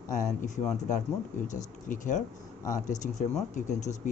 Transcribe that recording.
And if you want to dark mode, you just click here. Testing framework, you can choose.